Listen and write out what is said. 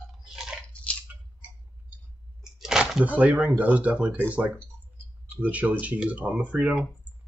The flavoring does definitely taste like the chili cheese on the Frito.